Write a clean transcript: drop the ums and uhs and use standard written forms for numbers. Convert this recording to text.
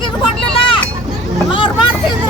ಕೊಡ್ಲಿಲ್ಲ. ಮಾರ್ ಮಾರ್ ತಿಂದ್ರು.